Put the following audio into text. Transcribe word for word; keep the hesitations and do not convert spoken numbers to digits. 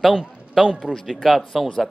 Tão, tão prejudicados são os